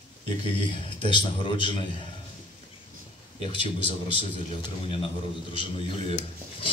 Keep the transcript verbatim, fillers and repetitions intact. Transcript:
Який теж нагороджений. Я хотів би запросити для отримання нагороди дружину Юлію.